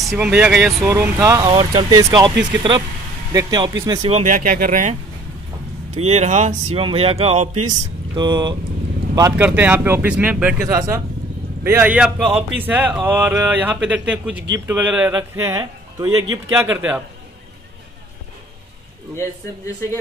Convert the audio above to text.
शिवम भैया का ये शोरूम था और चलते इसका ऑफिस की तरफ, देखते हैं ऑफिस में शिवम भैया क्या कर रहे हैं। तो ये रहा शिवम भैया का ऑफिस। तो बात करते हैं यहाँ पे ऑफिस में बैठ के थोड़ा सा। भैया ये आपका ऑफिस है और यहाँ पे देखते हैं कुछ गिफ्ट वगैरह रखे हैं, तो ये गिफ्ट क्या करते हैं आप? ये सब जैसे कि।